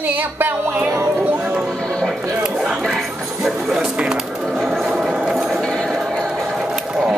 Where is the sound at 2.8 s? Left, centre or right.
Centre.